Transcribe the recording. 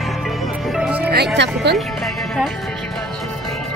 Ai, tá focando? Tá.